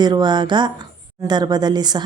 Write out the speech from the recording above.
ಇರುವಾಗ ಸಂದರ್ಭದಲ್ಲಿ ಸಹ.